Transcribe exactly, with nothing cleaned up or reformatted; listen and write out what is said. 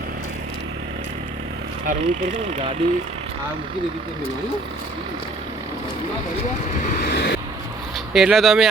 આ રોડ ઉપર છે ને ગાડી આ મૂકી દીધી તે મિલવાની. એટલે તો અમે.